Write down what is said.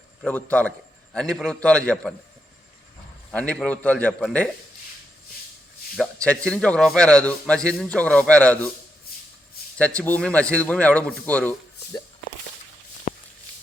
ప్రభుత్వాలకి, అన్ని ప్రభుత్వాలు చెప్పండి, అన్ని ప్రభుత్వాలు చెప్పండి. చర్చి నుంచి ఒక రూపాయి రాదు, మసీదు నుంచి ఒక రూపాయి రాదు. చర్చి భూమి మసీదు భూమి ఎవడో ముట్టుకోరు.